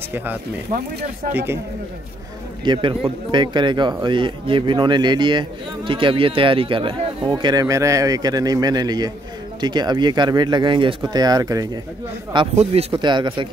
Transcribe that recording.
इसके हाथ में, ठीक है। ये फिर ख़ुद पैक करेगा और ये भी इन्होंने ले लिए, ठीक है। अब ये तैयारी कर रहे हैं, वो कह रहे हैं मेरा है, ये कह रहे हैं नहीं मैंने लिए, ठीक है। अब ये कार्बेट लगाएंगे, इसको तैयार करेंगे। आप ख़ुद भी इसको तैयार कर सकते।